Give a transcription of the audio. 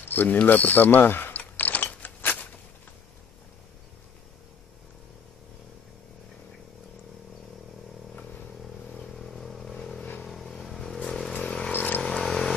Penilai pertama.